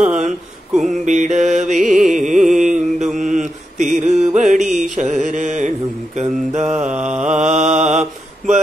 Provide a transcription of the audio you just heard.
கும்பிட வேண்டும் திருவடி சரணம் கந்தா.